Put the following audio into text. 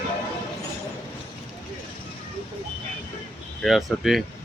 हे असं ते.